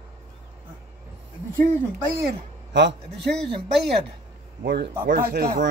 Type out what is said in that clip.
If it's in bed. Huh? If it's in bed. Where's his room?